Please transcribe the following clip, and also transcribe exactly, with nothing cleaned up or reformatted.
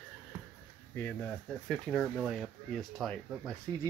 And uh, that fifteen hundred milliamp is tight, but my C G.